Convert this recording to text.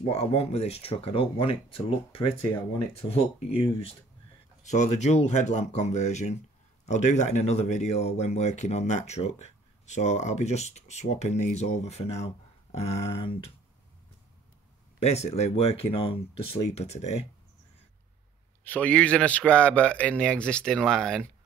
What I want with this truck. I don't want it to look pretty, I want it to look used. So the dual headlamp conversion, I'll do that in another video when working on that truck. So I'll be just swapping these over for now and basically working on the sleeper today. So using a scriber in the existing line,